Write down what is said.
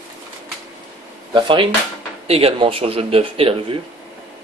La farine, également sur le jaune d'œuf et la levure.